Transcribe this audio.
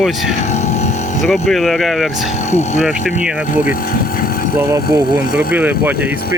Ось зробили реверс. Фух, вже ж темніє на дворі. Слава Богу, вон зробили, батя і спить.